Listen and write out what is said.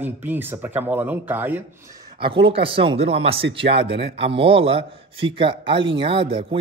Em pinça para que a mola não caia. A colocação, dando uma maceteada, né? A mola fica alinhada com